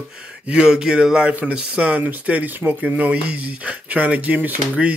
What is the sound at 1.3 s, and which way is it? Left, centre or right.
Speech, right.